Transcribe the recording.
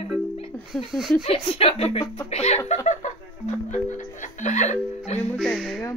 白い。眠たいの。